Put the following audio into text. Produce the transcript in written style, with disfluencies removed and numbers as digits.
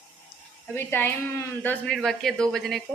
अभी time 10 minute बाकी है 2 बजने को।